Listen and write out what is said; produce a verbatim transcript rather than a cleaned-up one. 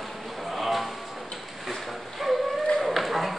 Ah. Aquí está.